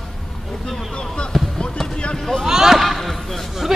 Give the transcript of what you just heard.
Orta, orta, orta. Ortaya bir yer.